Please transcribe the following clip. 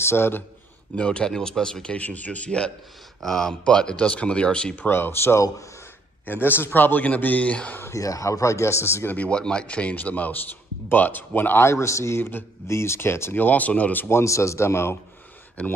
Said, no technical specifications just yet, but it does come with the RC Pro. So, and this is probably gonna be, yeah, I would probably guess this is gonna be what might change the most. But when I received these kits, and you'll also notice one says demo and